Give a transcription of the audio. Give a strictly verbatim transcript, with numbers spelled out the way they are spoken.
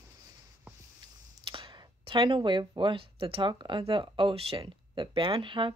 Tidal Wave was the talk of the ocean. The band had.